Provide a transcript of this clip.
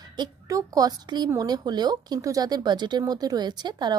একটু কস্টলি মনে হলেও কিন্তু যাদের বাজেটের মধ্যে রয়েছে তারা